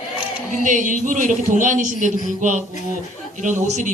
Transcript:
근데 일부러 이렇게 동안이신데도 불구하고 이런 옷을.